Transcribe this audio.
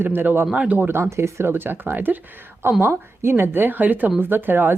Dilimleri olanlar doğrudan tesir alacaklardır. Ama yine de haritamızda terazi